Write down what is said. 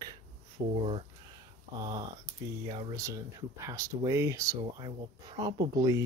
For the resident who passed away, so I will probably